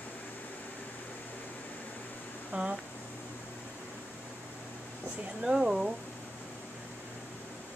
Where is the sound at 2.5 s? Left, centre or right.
Right.